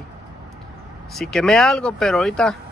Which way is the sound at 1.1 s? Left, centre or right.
Centre.